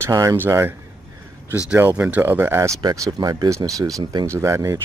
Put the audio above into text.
Times I just delve into other aspects of my businesses and things of that nature.